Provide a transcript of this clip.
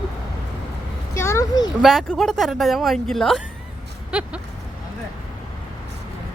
Back കൂടെ തരണ്ട, ഞാൻ വാങ്ങിക്കില്ല.